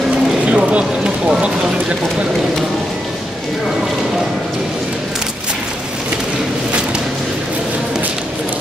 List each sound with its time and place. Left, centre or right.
0.5 s speech: centre